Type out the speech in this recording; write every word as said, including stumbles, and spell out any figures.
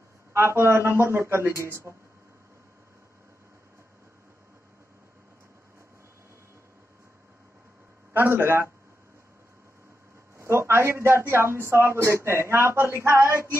आप number note कर लीजिए इसको। कर लगा। तो आइए विद्यार्थी हम इस सवाल को देखते हैं। यहाँ पर लिखा है कि।